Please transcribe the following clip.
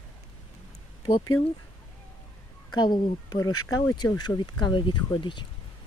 Попілу, кавового порошка, оцього, що від кави відходить.